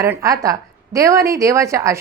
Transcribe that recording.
कारण आता देवाने देवाच्या.